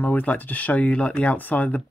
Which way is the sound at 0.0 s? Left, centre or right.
Left.